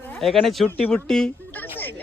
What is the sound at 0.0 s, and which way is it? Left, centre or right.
Speech, centre.